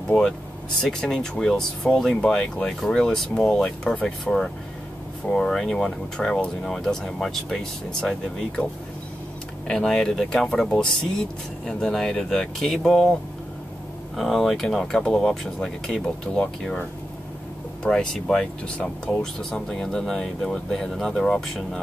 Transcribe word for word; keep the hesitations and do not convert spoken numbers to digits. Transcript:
Bought sixteen inch wheels, folding bike, like really small, like perfect for for anyone who travels, you know, it doesn't have much space inside the vehicle. And I added a comfortable seat, and then I added a cable, uh, like, you know, a couple of options, like a cable to lock your pricey bike to some post or something. And then I there was they had another option. Uh,